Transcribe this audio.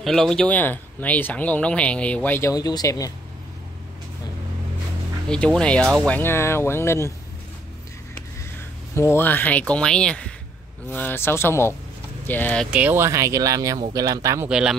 Hello mấy chú nha, nay sẵn con đóng hàng thì quay cho mấy chú xem nha. Cái chú này ở Quảng Ninh mua hai con máy nha, 661 kéo 2 kg nha, 1 kg 8, 1 kg.